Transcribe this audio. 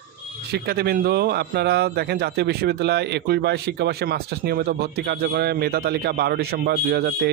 শিক্ষার্থীবৃন্দ, আপনারা দেখেন জাতীয় বিশ্ববিদ্যালয় 21-22 শিক্ষাবর্ষে মাস্টার্স নিয়মিত ভর্তি কার্যক্রমের মেধা তালিকা 12 ডিসেম্বর 2023।